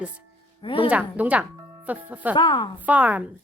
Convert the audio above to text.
농장, 농장. F, F, F. Farm. Farm.